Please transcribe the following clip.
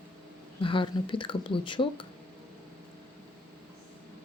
Гарно під каблучок.